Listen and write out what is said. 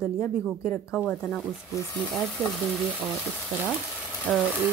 दलिया भिगो के रखा हुआ था ना, उसको इसमें ऐड कर देंगे और इस तरह।